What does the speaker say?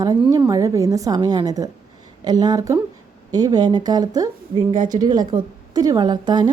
നിറഞ്ഞ മഴ പെയ്യുന്ന സമയമാണിത്. എല്ലാവർക്കും ഈ വേനൽക്കാലത്ത് വിങ്കാച്ചെടികളൊക്കെ ഒത്തിരി വളർത്താനും.